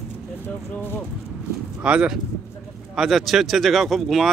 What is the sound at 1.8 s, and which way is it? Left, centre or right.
Speech, centre.